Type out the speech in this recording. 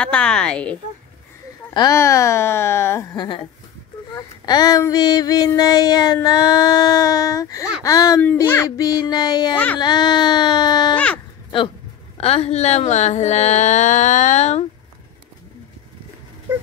Tatay. Ah. Ang bibi na yan, ah. Ang bibi na yan, ah. Oh, ahlam, ahlam.